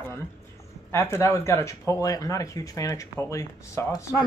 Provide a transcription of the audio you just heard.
One. After that, we've got a chipotle. I'm not a huge fan of chipotle sauce.